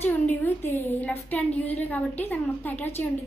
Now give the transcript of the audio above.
ఉండేవి, left hand user కాబట్టి తను మొత్తం అటాచ్ అయ్యి ఉండేది.